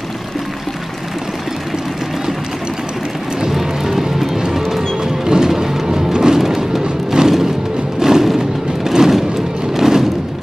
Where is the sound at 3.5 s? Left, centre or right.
Centre.